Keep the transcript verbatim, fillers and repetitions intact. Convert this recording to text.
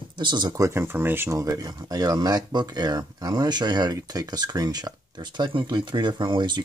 This is a quick informational video. I got a MacBook Air, and I'm going to show you how to take a screenshot. There's technically three different ways you